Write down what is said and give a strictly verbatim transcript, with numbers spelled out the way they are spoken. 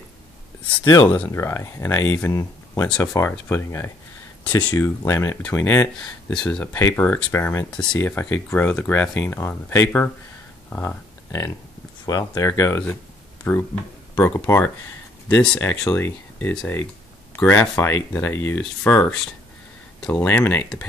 It still doesn't dry, and I even went so far as putting a tissue laminate between it. This was a paper experiment to see if I could grow the graphene on the paper, uh, and well, there it goes. It broke apart. This actually is a graphite that I used first to laminate the